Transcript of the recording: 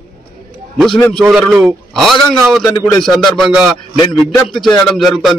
ముస్లిం సోదరులు ఆగం కావద్దని కూడా ఈ సందర్భంగా నేను విజ్ఞప్తి చేయడం జరుగుతుంది.